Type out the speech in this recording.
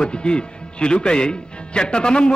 చిలుకయ్యి చెట్టతనం.